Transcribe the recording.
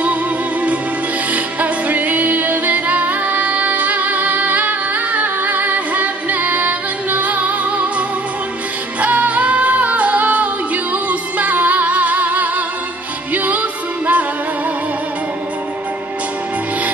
A thrill that I have never known. Oh, you smile, you smile.